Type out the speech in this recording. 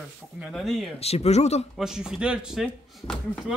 Je sais pas combien d'années. Chez Peugeot, toi? Moi, je suis fidèle, tu sais. Tu vois.